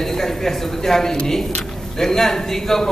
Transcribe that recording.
Jadikan EPF seperti hari ini dengan 30.